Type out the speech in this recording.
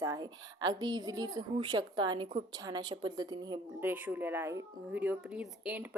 आहे. अगदी इझिलीच होऊ शकतं आणि खूप छान अशा पद्धतीने हे ड्रेस शिवलेला आहे. Video please end.